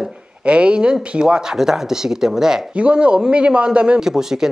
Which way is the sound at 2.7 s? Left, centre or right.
Right.